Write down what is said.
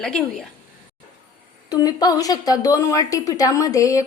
घेऊया. तुम्ही पाहू शकता, 2 वाटी पिठामध्ये.